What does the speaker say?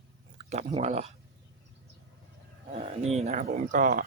กลับหัวเหรอ นี่นะครับผมก็